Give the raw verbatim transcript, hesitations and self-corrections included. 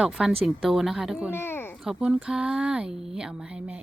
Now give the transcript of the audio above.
ดอกฟันสิงโตนะคะ ทุกคน แม่ ขอบคุณค่ะเอามาให้แม่